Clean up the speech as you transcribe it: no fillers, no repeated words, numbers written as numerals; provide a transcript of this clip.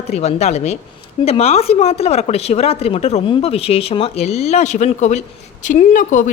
வந்தாலுமே இந்த மாசி மாதத்தில் வரக்கூடிய சிவராத்திரி மட்டும் ரொம்ப விசேஷமாக எல்லா சிவன் கோவில், சின்ன கோவில்.